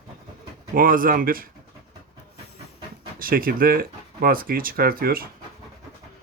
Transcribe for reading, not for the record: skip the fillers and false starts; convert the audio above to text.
Muazzam bir şekilde baskıyı çıkartıyor.